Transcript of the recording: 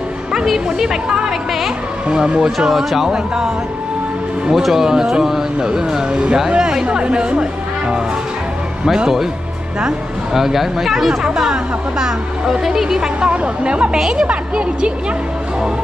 Bác đi muốn đi bánh to hay bánh bé? Không là mua cho cháu. Bánh to. Mua cho nữ gái. Mấy tuổi? Mấy tuổi? À, mấy tuổi? Dạ. À, gái mấy tuổi? Học cấp 3, học cấp 3. Ờ thế thì đi bánh to được. Nếu mà bé như bạn kia thì chịu nhá.